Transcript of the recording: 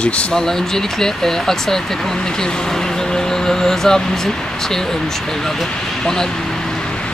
Vallahi öncelikle Aksaray takımındaki Rıza abimizin şey ölmüş evladı. Ona.